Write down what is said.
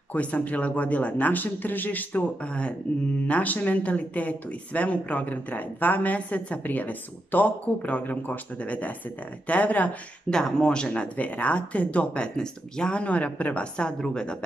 Koji sam prilagodila našem tržištu, našem mentalitetu i svemu. Program traje 2 meseca, prijave su u toku, program košta 99 evra, da, može na dve rate do 15. januara, prva sad, druga do